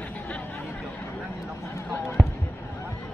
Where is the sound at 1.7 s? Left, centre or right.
Left.